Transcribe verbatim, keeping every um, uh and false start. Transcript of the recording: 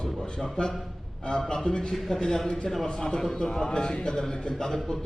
বয়সে, অর্থাৎ প্রাথমিক শিক্ষাতে যারা নিচ্ছেন আবার স্নাতকোত্তর পর্যায়ে শিক্ষা যারা নিচ্ছেন তাদের।